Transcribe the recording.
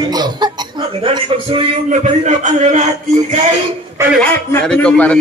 Dali pagsuyong na palinaw ang lalaki kay paluap na. Yari ko para.